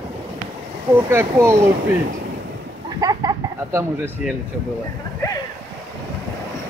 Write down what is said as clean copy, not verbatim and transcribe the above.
Кока-колу пить. А там уже съели, что было.